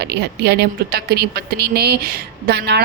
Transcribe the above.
કરી હતી અને મૃતકની પત્નીને નાણાં.